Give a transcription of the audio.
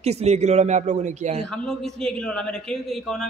किस लिए गिलौला में आप लोगों ने किया है? हम लोग इसलिए गिलौला में रखे क्योंकि इकोना।